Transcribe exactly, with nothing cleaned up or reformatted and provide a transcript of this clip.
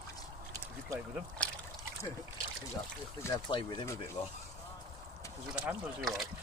Did you play with them? I think, that's, I think they're playing with him a bit more. Was it a hand or was you alright?